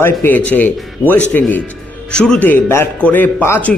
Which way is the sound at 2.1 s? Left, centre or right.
Centre.